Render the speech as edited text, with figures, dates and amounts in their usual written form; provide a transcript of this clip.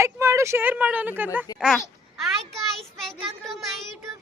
Like ಮಾಡು, share ಮಾಡು ಅನ್ಕಂದ. Hi guys, welcome to my YouTube.